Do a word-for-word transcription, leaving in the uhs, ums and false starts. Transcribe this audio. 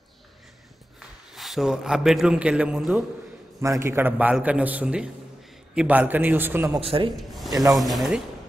So ఆ బెడ్రూమ్కి వెళ్ళే ముందు మనకి ఇక్కడ బాల్కనీ వస్తుంది. ఈ బాల్కనీ చూసుకుందాం ఒకసారి ఎలా ఉందనేది.